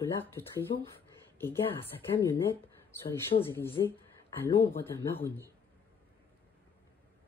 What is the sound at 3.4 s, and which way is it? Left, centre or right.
Speech, centre.